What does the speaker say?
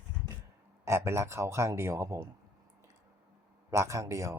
แอบไปรักเขาข้างเดียวครับผม รักข้างเดียว